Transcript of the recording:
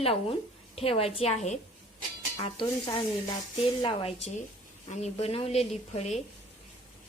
लावून ठेवायची आहेत. आतून चाळणीला तेल लावायचे आणि बनवलेली फळे.